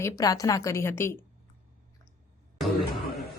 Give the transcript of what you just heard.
પ્રાર્થના કરી હતી.